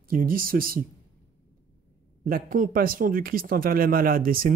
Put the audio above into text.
Qui nous disent ceci. La compassion du Christ envers les malades et ses